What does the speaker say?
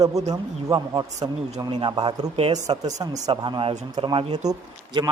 પ્રબોધમ યુવા મહોત્સવની ઉજવણીના ભાગરૂપે સત્સંગ સભાનું આયોજન કરવામાં આવ્યું હતું, જેમાં.